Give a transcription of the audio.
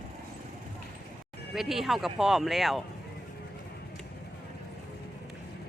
เวทีเฮาก็พร้อมแล้ว